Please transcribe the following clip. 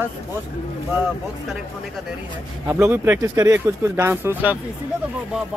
Box connect होने का देरी है। आप लोग भी प्रैक्टिस करिए कुछ कुछ डांस सब। इसीलिए तो।